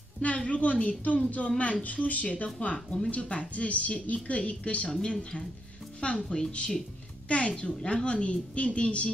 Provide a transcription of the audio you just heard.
那如果你动作慢初学的话，我们就把这些一个一个小面团放回去，盖住，然后你定定心。